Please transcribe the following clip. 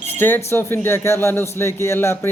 States of India Kerala ന്യൂസിലേക്ക് എല്ലാ പ്രിയ